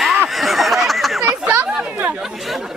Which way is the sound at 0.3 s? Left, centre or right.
Centre.